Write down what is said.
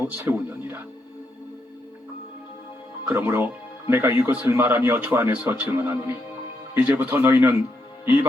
세우느니라. 그러므로 내가 이것을 말하며 주 안에서 증언하노니 이제부터 너희는